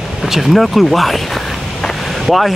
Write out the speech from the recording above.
But you have no clue why. Why